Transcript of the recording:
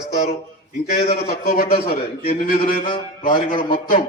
చేస్తారు. ఇంకా ఏదైనా తక్కువ పడ్డా సరే ఇంకెన్ని నిధులైనా ప్రహరీ గోడ మొత్తం.